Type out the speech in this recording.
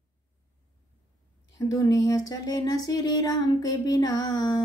दुनिया चले न श्री राम के बिना।